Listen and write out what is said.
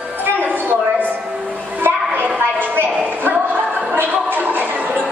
Then the floors. That way if I trip. No.